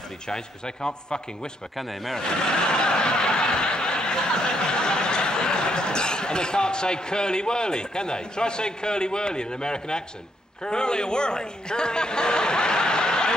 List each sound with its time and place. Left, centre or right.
0.3 s a man's voice: left
1.8 s speech: centre
2.7 s snicker: left
10.6 s a man's voice: left